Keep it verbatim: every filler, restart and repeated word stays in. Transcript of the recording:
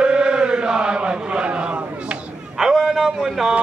Wena monna.